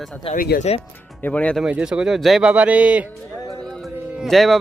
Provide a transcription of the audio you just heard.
સાથે આવી ગયા છે, એ પણ અહીંયા તમે જોઈ શકો છો. જય બાબા રે, જય બાબા.